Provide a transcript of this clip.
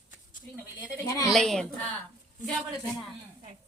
लय. हा. घ्या बरं.